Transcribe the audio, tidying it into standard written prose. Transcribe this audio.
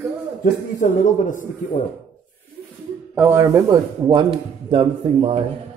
Just needs a little bit of sticky oil. Oh, I remember one dumb thing my